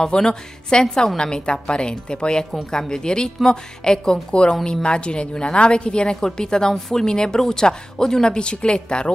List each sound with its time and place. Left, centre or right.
0.0 s a woman's voice: centre